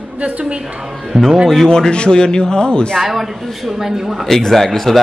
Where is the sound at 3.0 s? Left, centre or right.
Centre.